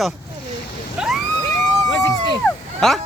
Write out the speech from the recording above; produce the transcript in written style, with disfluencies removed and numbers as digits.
160. Ha?